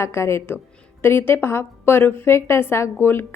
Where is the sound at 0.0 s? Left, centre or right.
Left.